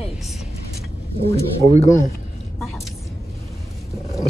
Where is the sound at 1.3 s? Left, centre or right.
Centre.